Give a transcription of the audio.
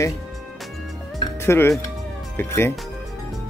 틀을 이렇게.